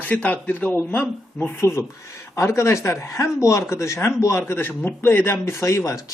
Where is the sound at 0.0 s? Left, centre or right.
Left.